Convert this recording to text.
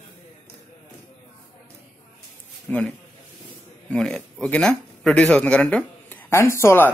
ఇంకోండి, ఓకేనా, ప్రొడ్యూస్ అవుతుంది current. And solar.